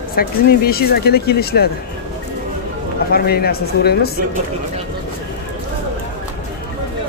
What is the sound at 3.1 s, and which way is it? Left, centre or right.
Speech, left.